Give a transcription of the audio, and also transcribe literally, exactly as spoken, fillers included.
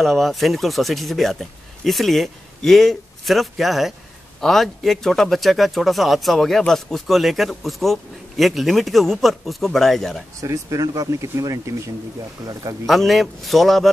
अलावा सैनिक school society से भी आते हैं। इसलिए ये सिर्फ क्या है, आज एक छोटा बच्चा का छोटा सा हादसा हो गया, बस उसको लेकर उसको एक लिमिट के ऊपर उसको बढ़ाया जा रहा है। सर, इस पेरेंट को आपने कितनी बार इंटीमेशन दी कि आपका लड़का भी? हमने सोलह बार।